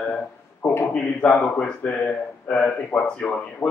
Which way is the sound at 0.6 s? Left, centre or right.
Left.